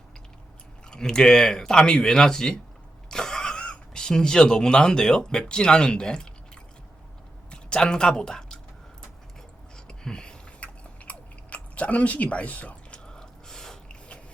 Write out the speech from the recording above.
이게 땀이 왜 나지? 심지어 너무 나는데요? 맵진 않은데. 짠가 보다. 짠 음식이 맛있어.